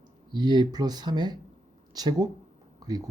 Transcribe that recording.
2a 플러스 3의 제곱 그리고.